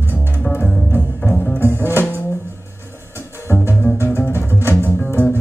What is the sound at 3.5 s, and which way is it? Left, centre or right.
Music, left.